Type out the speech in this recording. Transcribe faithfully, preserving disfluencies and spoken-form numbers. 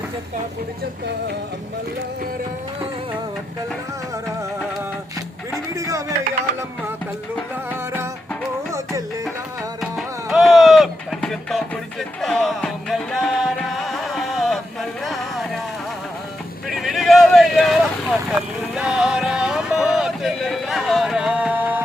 చెత్త పొడి చెత్త అమ్మల్లారా అక్కల్లారా, విడివిడిగా వేయాలమ్మ తల్లులారా ఓ చెల్లెలారా. తడి చెత్త పొడి చెత్త అమ్మల్లారా అమ్మల్లారా, విడివిడిగా వెయ్యాలమ్మ తల్లులారా మా చెల్లెల్లారా.